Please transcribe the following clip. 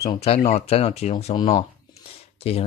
Zoo tsaib no, tsaib no tsis zoo xyoo no. Ces yog.